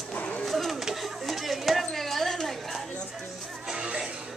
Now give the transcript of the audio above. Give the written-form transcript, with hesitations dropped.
Te hubiera pegado en la cara.